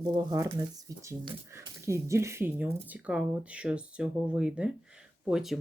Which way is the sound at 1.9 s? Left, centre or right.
Centre.